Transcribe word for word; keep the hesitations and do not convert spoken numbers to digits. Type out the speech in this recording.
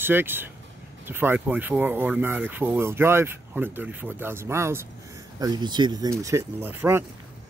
Six to five point four automatic four-wheel drive, hundred thirty-four thousand miles. As you can see, the thing was hitting the left front.